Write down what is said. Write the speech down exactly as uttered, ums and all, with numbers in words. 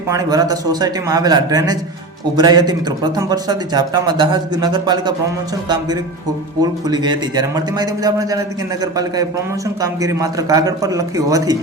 પાણી ભરાતા સોસાયટીમાં આવેલા ડ્રેનેજ ઉભરાઈ હતી. મિત્રો, પ્રથમ વરસાદી ઝાપટામાં દાહોદ નગરપાલિકા પ્રમોશન કામગીરી ખુ- પોલ ખુલી ગઈ હતી. જ્યારે મળતી માહિતી મુજબ આપણે જણાવી કે નગરપાલિકાએ પ્રમોશન કામગીરી માત્ર કાગળ પર લખી હોવાથી.